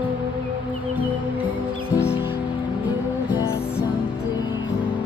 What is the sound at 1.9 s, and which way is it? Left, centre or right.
Music, centre.